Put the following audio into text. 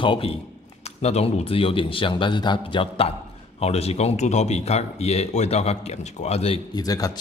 头皮那种卤汁有点像，但是它比较淡。吼，就是讲猪头皮较伊的味道较咸一寡，啊这伊这较。